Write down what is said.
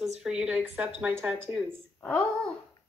Was for you to accept my tattoos. Oh.